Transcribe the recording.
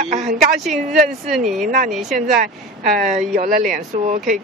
很高兴认识你。那你现在有了脸书，可以。